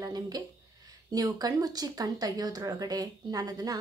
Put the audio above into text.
ನಿಮಗೆ. ನೀವು ಕಣ್ಮುಚ್ಚಿ ಕಣ್ ತೆಗೆಯೋದ್ರೊಳಗಡೆ ನಾನು ಅದನ್ನು.